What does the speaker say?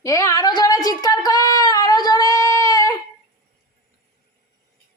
এ আরো জোরে চিৎকার কর, আরো জোরে।